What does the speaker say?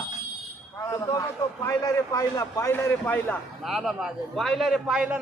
तर तो म्हणतो, पाहिला रे पाहिला, पाहिला रे पाहिला, आला मागे. पाहिला रे पाहिला.